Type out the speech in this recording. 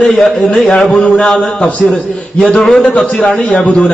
എന്ന് യഅബുദൂന എന്ന് തഫ്സീർ, യദ്ഊന്റെ തഫ്സീറാണ് യഅബുദൂന.